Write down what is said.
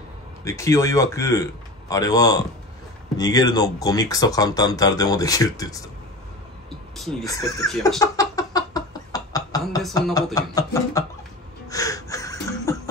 で、キヨ曰く、あれは、逃げるのゴミクソ簡単、誰でもできるって言ってた。一気にリスペクト消えました。なんでそんなこと言うの？